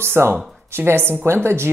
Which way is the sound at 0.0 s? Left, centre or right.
Right.